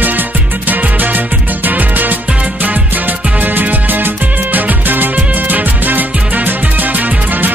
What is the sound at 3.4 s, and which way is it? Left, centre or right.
Music, right.